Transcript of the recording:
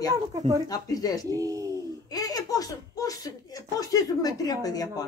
Απ' τη ζέστη. Πώς ζούμε με τρία παιδιά πάνω;